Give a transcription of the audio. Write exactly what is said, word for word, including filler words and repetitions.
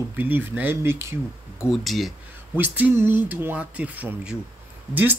Believe na im make you go there. We still need one thing from you. This.